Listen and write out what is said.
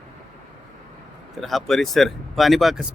तर हा परिसर, पाणी बघा कसं.